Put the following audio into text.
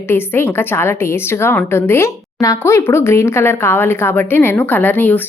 ఇస్తే ఇంకా చాలా టేస్ట్గా ఉంటుంది. నాకు ఇప్పుడు గ్రీన్ కలర్ కావాలి కాబట్టి నేను కలర్ని యూస్.